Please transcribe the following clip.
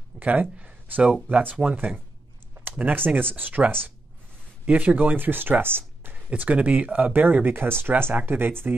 Okay? So that's one thing. The next thing is stress. If you're going through stress, it's going to be a barrier because stress activates the